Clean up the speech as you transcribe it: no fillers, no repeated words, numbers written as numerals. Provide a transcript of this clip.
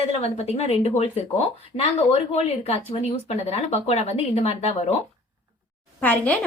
இதுல வந்து பாத்தீங்கன்னா 2 ஹோல்ஸ் இருக்கும். நாங்க ஒரு ஹோல் இருக்க அச்சு வந்து யூஸ் பண்ணதுனால பக்கோடா வந்து இந்த மாதிரி தான் வரும். பாருங்க.